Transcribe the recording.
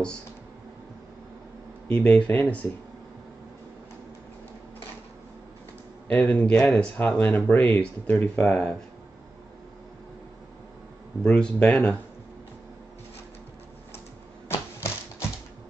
eBay Fantasy. Evan Gattis, Hotlanta Braves to 35. Bruce Banner.